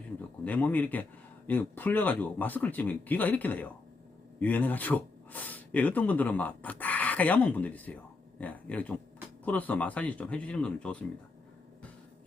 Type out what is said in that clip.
해주시면 좋고, 내 몸이 이렇게 풀려가지고 마스크를 찌면 귀가 이렇게 돼요. 유연해가지고. 예, 어떤 분들은 막 딱딱하게 야문 분들이 있어요. 예, 이렇게 좀 풀어서 마사지 좀 해주시는 건 좋습니다.